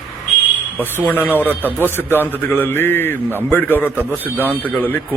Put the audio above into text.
ಬಸವಣ್ಣನವರ ತತ್ವ ಸಿದ್ಧಾಂತಗಳಲ್ಲಿ, ಅಂಬೇಡ್ಕರ್ ಅವರ ತತ್ವ ಸಿದ್ಧಾಂತಗಳಲ್ಲಿ.